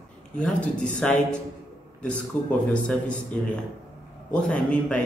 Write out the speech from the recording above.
You have to decide the scope of your service area. What I mean by